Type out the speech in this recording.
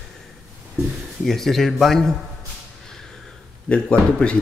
Y este es el baño del cuarto principal.